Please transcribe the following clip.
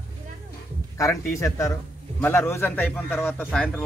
Current తీసేస్తారు. మళ్ళీ రోజంతా అయిపోయిన తర్వాత సాయంత్రం.